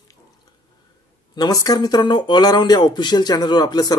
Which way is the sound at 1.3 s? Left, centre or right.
Left.